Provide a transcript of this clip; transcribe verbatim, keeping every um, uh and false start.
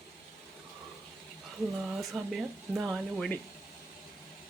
അല്ലാ, സമയം നാല് മണി.